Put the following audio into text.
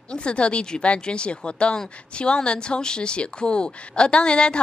因此特地举办捐血活动，期望能充实血库。而当年在桃。